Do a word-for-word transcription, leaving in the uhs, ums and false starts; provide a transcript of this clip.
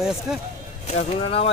আজকে? এখন।